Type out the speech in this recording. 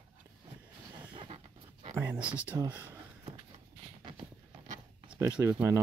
Man, this is tough. Especially with my